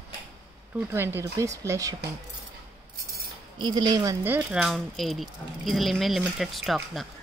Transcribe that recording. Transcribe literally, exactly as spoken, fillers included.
Two twenty rupees plus shipping. இதுலேயே வந்து round ஏடி, இதுலேயுமே லிமிட்டட் ஸ்டாக் தான்.